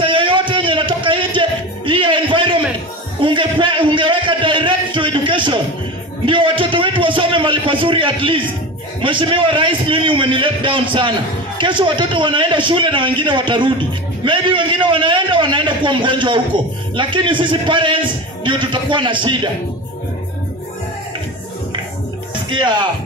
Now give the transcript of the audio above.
Yoyote yenye inatoka nje hii ya environment ungeweka direct to education, ndio watoto wetu wasome mahali pazuri at least. Mheshimiwa Rais, mimi umeni let down sana. Kesho watoto wanaenda shule na wengine watarudi, maybe wengine wanaenda kuwa mgonjwa huko, lakini sisi parents ndio tutakuwa na shida. Sikia.